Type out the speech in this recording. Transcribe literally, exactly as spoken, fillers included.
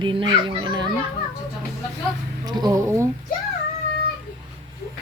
Hindi na yung inano. Chicharong bulaklak. Oo.